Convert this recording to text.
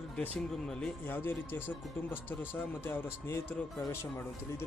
Dressing ರೂಮ್ನಲ್ಲಿ ಯಾವುದೇ ರೀತಿಯ ಸಹ ಕುಟುಂಬಸ್ಥರು ಸಹ ಮತ್ತು ಅವರ ಸ್ನೇಹಿತರು ಪ್ರವೇಶ ಮಾಡುವಂತಿಲ್ಲ. ಇದು.